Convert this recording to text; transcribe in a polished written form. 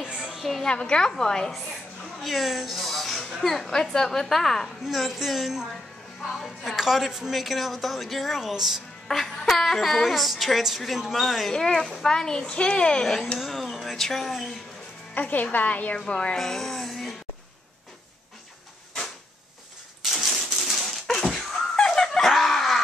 Here you have a girl voice. Yes. What's up with that? Nothing. I caught it from making out with all the girls. Their voice transferred into mine. You're a funny kid. I know. I try. Okay, bye. You're boring. Bye.